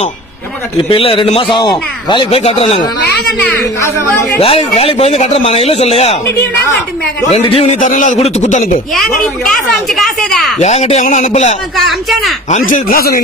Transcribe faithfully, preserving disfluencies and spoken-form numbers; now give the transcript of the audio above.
இப்ப இல்ல, ரெண்டு மாசம் ஆகும். வேலைக்கு போய் கட்டுறேன் நாங்க. வேலைக்கு வேலைக்கு போய் கட்டுறேன். நான் இல்ல சொல்லையா? ரெண்டு டிவி நீ தரல, அது கொடுத்து கொடுத்து அனுப்பு. என்கிட்ட எங்கனும் அனுப்பல. அனுப்பிச்சு என்ன சொன்னீங்க?